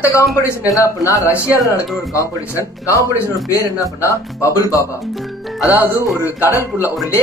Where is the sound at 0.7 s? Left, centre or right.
Left.